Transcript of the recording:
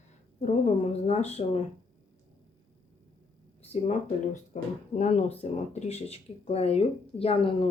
Робимо з нашими всіма пелюстками. Наносимо трішечки клею. Я наношу.